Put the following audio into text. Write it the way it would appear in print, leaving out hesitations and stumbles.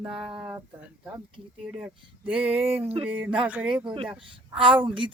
ના તન ધમકી તેડે દેવ રે નાસરે ખુદા, આવું ગીત.